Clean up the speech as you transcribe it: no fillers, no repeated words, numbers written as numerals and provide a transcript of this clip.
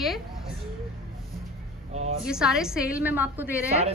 और ये सारे सेल में हम आपको दे रहे हैं। सारे।